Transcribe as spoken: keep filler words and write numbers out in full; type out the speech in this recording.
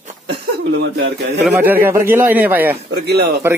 Belum ada harganya. Belum ada harga per kilo ini ya Pak ya? Per kilo. Per